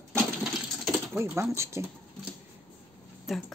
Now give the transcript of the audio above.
Ой, баночки. Так.